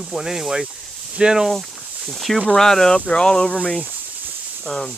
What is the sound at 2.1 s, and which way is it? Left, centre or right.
Speech, centre.